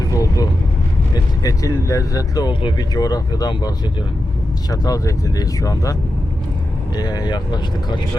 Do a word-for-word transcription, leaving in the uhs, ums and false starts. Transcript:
Olduğu, et, etin lezzetli olduğu bir coğrafyadan bahsediyorum. Çatalzeytin'deyiz şu anda. Ee, yaklaştık kaç.